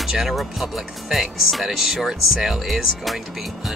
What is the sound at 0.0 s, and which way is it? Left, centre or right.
Speech, centre.